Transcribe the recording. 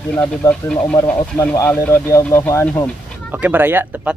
Abi Bakrin wa Umar wa Utsman wa Ali radhiyallahu anhum. Oke Baraya, tepat.